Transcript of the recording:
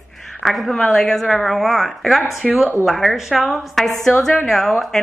I can put my Legos wherever I want. I got 2 ladder shelves. I still don't know, and